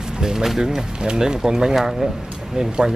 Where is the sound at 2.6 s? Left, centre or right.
Right.